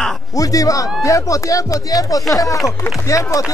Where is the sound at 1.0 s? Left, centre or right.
Left.